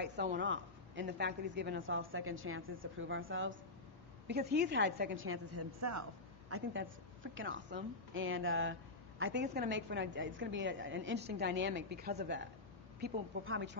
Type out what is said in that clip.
Someone off. And the fact that he's given us all second chances to prove ourselves, because he's had second chances himself, I think that's freaking awesome. And I think it's going to make for it's going to be an interesting dynamic because of that. People will probably try.